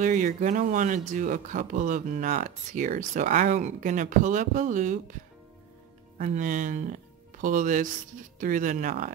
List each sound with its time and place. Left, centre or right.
0.0 s speech: right
6.1 s speech: right